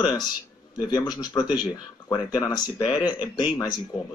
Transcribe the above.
Ignorância. Devemos nos proteger. A quarentena na Sibéria é bem mais incômoda.